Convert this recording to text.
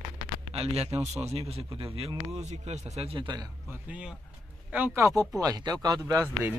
Ali já tem um sonzinho pra você poder ouvir a música, tá certo, gente? Olha, portinha. É um carro popular, gente, é o carro do brasileiro.